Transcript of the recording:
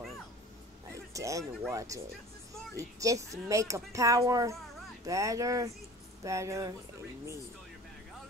I can watch it. It just make a power better, better in me.